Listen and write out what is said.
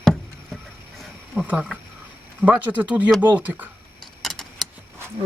Отак. Бачите, тут є болтик.